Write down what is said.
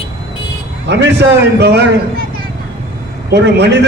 அமித்ஷா என்பவர் ஒரு மனித.